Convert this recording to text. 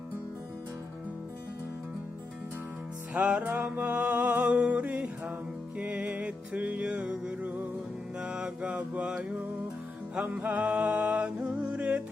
사람아, 우리 함께 들녘으로 나가봐요. 밤하늘에.